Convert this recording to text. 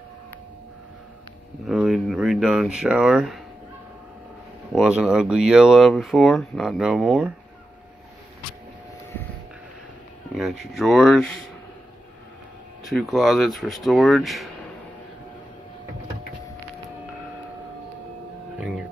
Newly redone shower. Was an ugly yellow before, not no more. You got your drawers, two closets for storage. Hang your